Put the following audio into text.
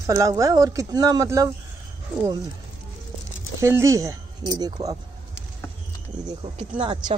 फला हुआ है और कितना मतलब वो हेल्दी है। ये देखो आप, ये देखो कितना अच्छा।